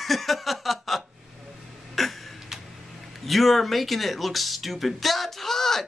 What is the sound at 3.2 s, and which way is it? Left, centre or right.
Speech, centre.